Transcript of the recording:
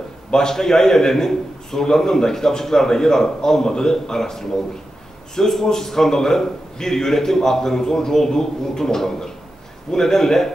Başka yayın evlerinin sorularının da kitapçıklarda yer alıp almadığı araştırılmalıdır. Söz konusu skandalların bir yönetim aklının sonucu olduğu unutulmamalıdır. Bu nedenle